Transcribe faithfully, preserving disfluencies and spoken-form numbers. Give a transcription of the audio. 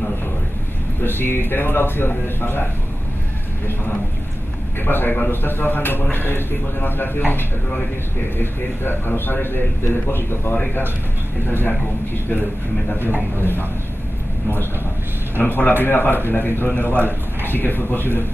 Los olores. Entonces, si tenemos la opción de desfangar, desfangamos. ¿Qué pasa? Que cuando estás trabajando con estos tipos de maceración, el problema que tienes es que, es que entra, cuando sales del, del depósito para barrica, entras ya con chispeo de fermentación y no desfangas, no es capaz. A lo mejor la primera parte, la que entró en el oval, sí que fue posible.